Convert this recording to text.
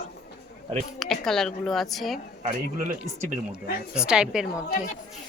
আর এক কালারগুলো আছে। আর এইগুলো হলো স্টেপের মধ্যে, স্টাইপের মধ্যে।